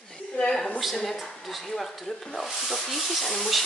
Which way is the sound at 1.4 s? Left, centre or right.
Centre.